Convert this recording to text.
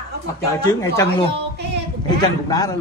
Mặt trời chiếu ngay chân luôn, ngay chân cục đá đó.